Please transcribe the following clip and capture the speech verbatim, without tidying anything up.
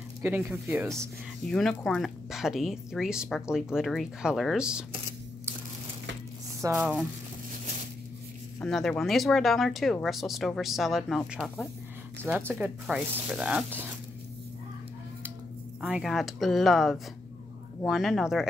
Getting confused. Unicorn Putty, three sparkly glittery colors. So another one. These were a dollar too. Russell Stover Solid Melt Chocolate. So that's a good price for that. I got Love One Another.